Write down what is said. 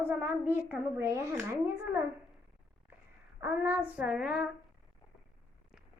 O zaman bir tamı buraya hemen yazalım. Ondan sonra.